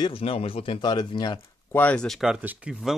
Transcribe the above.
Dizer-vos não, mas vou tentar adivinhar quais as cartas que vão.